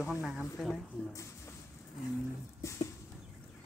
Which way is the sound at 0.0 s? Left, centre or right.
Centre.